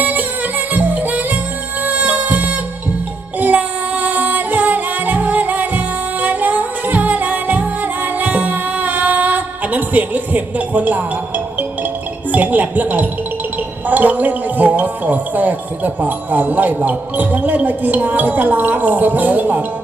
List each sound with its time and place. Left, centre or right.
0.0 s music: right
12.3 s speech: right